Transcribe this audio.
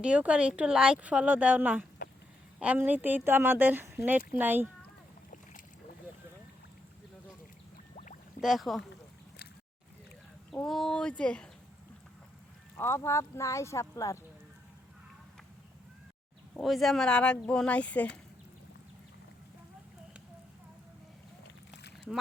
Video করে একটু like follow দাও না, এমনিতেই তো আমাদের নেট নাই। দেখো ওই যে অভাব নাই শাপলার। ওই যে আমার আর এক বোন আইছে।